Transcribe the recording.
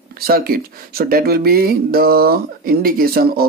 circuit. So that will be the indication of.